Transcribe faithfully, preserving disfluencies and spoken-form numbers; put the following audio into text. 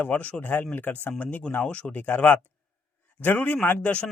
વર્ષ શોધાયેલ મિલકત સંબંધી ગુનાઓ શોધી કાઢવા જરૂરી માર્ગદર્શન.